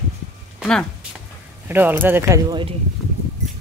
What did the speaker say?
ନା, ଏଟା ଅଲଗା ଦେଖାଯିବ ଏଇଠି।